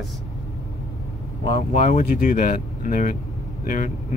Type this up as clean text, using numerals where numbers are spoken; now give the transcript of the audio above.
Why would you do that? And they're.